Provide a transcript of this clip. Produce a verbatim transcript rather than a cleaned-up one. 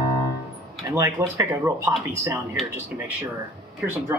And like, let's pick a real poppy sound here just to make sure. Here's some drum.